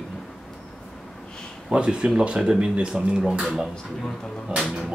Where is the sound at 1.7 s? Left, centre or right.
Centre.